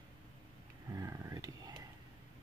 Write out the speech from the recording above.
Alrighty.